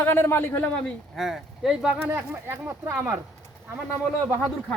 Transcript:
বাগানের মালিক হলাম আমি। হ্যাঁ। এই বাগানে একমাত্র আমার নাম হলো বাহাদুর খান।